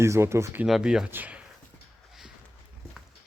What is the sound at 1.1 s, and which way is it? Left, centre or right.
Speech, right.